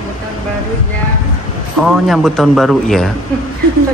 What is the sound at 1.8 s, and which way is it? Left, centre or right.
A woman's voice, centre.